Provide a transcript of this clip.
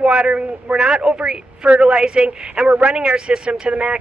Watering, we're not over fertilizing, and we're running our system to the max.